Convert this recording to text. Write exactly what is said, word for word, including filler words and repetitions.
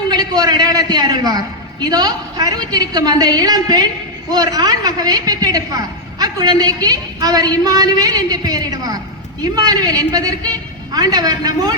உங்களுக்கு ஒரு அடையாளத்தை அருள்வார். இதோ, கருவுற்றிருக்கும் அந்த இளம் பெண் ஓர் ஆண் மகவை பெற்றெடுப்பார். அக்குழந்தைக்கு அவர் இம்மானுவேல் என்று பெயரிடுவார். இம்மானுவேல் என்பதற்கு ஆண்டவர் நம்மோடு.